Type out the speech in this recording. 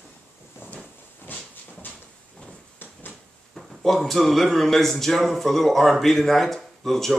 Welcome to the living room, ladies and gentlemen, for a little R&B tonight. Little Joe.